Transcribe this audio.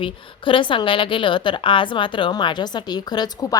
खरं सांगायला गेलं तर आज मात्र माझ्यासाठी खरंच खूप.